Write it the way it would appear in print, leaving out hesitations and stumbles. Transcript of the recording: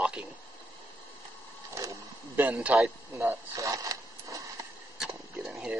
Locking. Little bend type nut. So get in here.